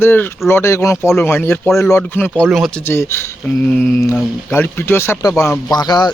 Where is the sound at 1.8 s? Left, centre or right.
Left.